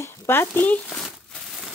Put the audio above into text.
Patty.